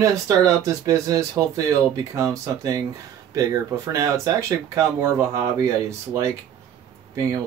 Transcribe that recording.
I'm going to start out this business. Hopefully it'll become something bigger, but for now it's actually become more of a hobby. I just like being able